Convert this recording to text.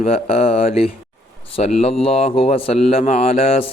وآله. صلى الله وسلم على.